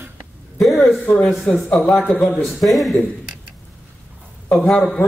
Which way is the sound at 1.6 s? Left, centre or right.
Centre.